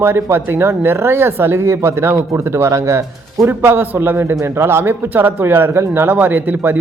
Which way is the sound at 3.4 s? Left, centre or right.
Right.